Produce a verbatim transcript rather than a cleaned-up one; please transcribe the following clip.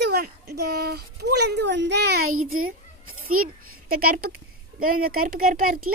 இந்த பூலேருந்து வந்த இது சீட், இந்த கருப்பு இந்த கருப்பு கருப்பாக இருக்குல்ல.